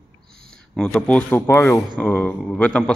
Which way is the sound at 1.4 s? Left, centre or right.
Left.